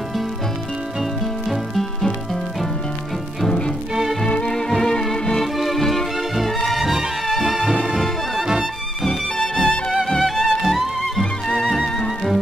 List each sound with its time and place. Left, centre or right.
1.8 s music: centre
3.4 s music: centre
3.9 s music: centre
4.3 s music: centre
5.6 s music: centre
9.0 s music: centre
11.4 s music: centre